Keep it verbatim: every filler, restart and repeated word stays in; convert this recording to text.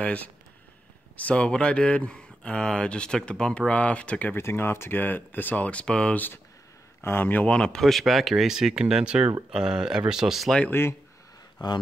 Guys, so what I did, uh, I just took the bumper off, took everything off to get this all exposed. Um, you'll wanna push back your A C condenser, uh, ever so slightly, um,